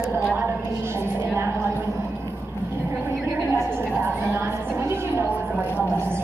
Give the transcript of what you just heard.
A lot of patience in that one. When you're hearing back to 2009, so when did you know it was the right moment to